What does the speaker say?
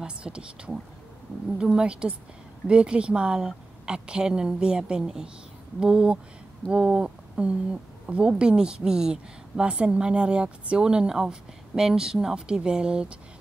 Was für dich tun. Du möchtest wirklich mal erkennen, wer bin ich? Wo bin ich wie? Was sind meine Reaktionen auf Menschen, auf die Welt?